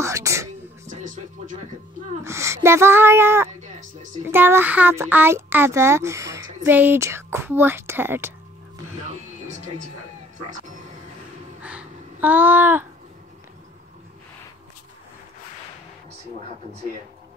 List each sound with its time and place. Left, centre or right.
0.0 s whispering: centre
0.9 s music: right
2.2 s child singing: centre
4.3 s a child's voice: centre
11.6 s a sound: centre